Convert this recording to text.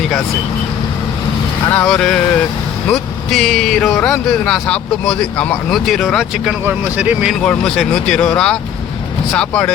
காசு. ஆனால் ஒரு 120 ரூபா இருந்தது நான் சாப்பிடும்போது. ஆமாம், 120 ரூபா சிக்கன் குழம்பும் சரி மீன் குழம்பும் சரி 120 ரூபா சாப்பாடு.